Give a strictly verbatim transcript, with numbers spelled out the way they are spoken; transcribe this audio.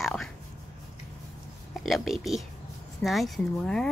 Hello, baby. It's nice and warm.